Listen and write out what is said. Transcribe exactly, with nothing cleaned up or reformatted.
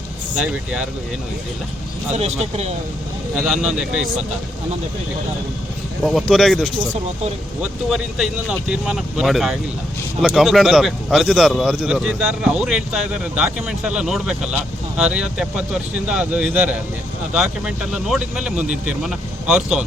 ದಯವಿಟ್ಟು ಯಾರಿಗೂ ಏನೂ ಇದಿಲ್ಲ. ಅದು ಅದು ಹನ್ನೊಂದು ಎಕರೆ ಇಪ್ಪತ್ತಾರು. ಹನ್ನೊಂದು ಎಕರೆ ಇಪ್ಪತ್ತಾರು. ಒ- ಒತ್ತುವರಿ ಆಗಿದೆ ಎಷ್ಟು ಸರ್? ಸರ್, ಒತ್ತುವರಿ? ಒತ್ತುವರಿ ಅಂತ ಇನ್ನೂ ನಾವು ತೀರ್ಮಾನಕ್ಕೆ ಬರೋಕ್ಕಾಗಿಲ್ಲ. ಇಲ್ಲ, ಕಂಪ್ಲೇಂಟ್ ಬರಬೇಕು. ಅರ್ಜಿದಾರರು ಅರ್ಜಿದಾರರು ಅರ್ಜಿದಾರರು ಅವ್ರು ಹೇಳ್ತಾ ಇದ್ದಾರೆ, ಡಾಕ್ಯುಮೆಂಟ್ಸ್ ಎಲ್ಲ ನೋಡ್ಬೇಕಲ್ಲ. ಅರವತ್ತು ಎಪ್ಪತ್ತು ವರ್ಷದಿಂದ ಅದು ಇದ್ದಾರೆ ಅಲ್ಲಿ. ಆ ಡಾಕ್ಯುಮೆಂಟ್ ಎಲ್ಲ ನೋಡಿದ್ಮೇಲೆ ಮುಂದಿನ ತೀರ್ಮಾನ ಅವ್ರು ತಗೊಂತಾರೆ.